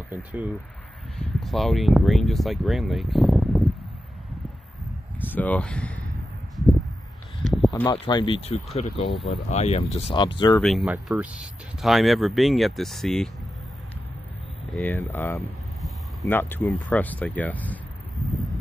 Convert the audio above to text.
Too cloudy and green, just like Grand Lake. So I'm not trying to be too critical, but I am just observing my first time ever being at the sea, and not too impressed, I guess.